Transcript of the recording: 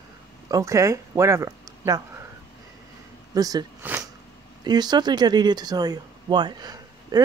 Okay, whatever. Now, listen. There's something I needed to tell you. What?